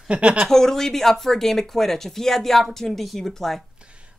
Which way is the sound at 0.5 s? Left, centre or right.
Centre.